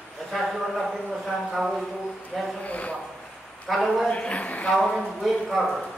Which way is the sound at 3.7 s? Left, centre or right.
Centre.